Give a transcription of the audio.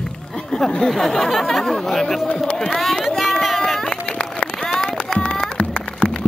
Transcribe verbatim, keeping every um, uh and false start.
あんちゃん。